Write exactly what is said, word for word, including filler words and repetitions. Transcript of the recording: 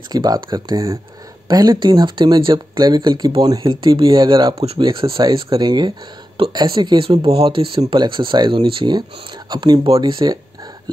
इसकी बात करते हैं। पहले तीन हफ्ते में जब क्लेविकल की बोन हिलती भी है, अगर आप कुछ भी एक्सरसाइज करेंगे तो ऐसे केस में बहुत ही सिंपल एक्सरसाइज होनी चाहिए। अपनी बॉडी से।